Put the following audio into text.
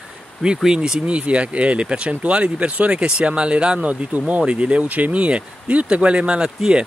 Qui quindi significa che le percentuali di persone che si ammaleranno di tumori, di leucemie, di tutte quelle malattie.